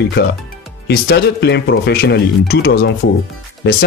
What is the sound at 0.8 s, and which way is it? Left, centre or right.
Speech, left.